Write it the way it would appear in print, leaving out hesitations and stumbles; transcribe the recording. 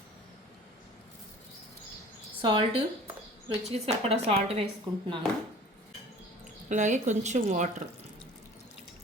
Salt, రుచికి సరిపడా salt వేసుకుంటున్నాను. అలాగే కొంచెం వాటర్.